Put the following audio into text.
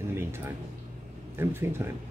In the meantime, in between time.